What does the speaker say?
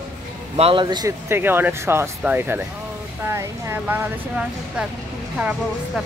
বাংলাদেশের থেকে অনেক সস্তা এখানে। ও তাই, হ্যাঁ, বাংলাদেশের মানুষের তো এখন খুবই খারাপ অবস্থা।